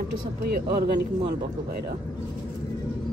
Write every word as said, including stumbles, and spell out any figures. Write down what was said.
माटो सबै अर्ग्यानिक मल भएको भएर।